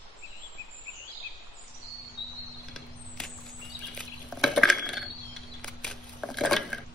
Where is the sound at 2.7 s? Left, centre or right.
Centre.